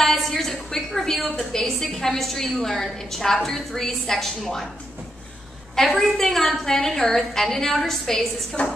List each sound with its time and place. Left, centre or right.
0.0 s a sound: centre
1.4 s a woman's voice: centre
5.8 s a woman's voice: centre